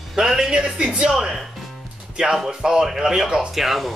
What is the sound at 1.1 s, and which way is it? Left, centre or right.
Speech, centre.